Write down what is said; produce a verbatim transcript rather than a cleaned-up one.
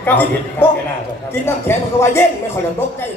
กินบ่กินน้ำแข็งมันก็ว่าเย็นไม่ค่อยจะตกใจ